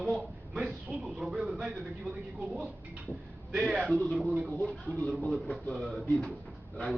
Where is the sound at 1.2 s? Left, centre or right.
Centre.